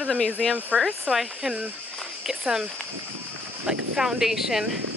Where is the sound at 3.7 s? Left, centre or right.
Centre.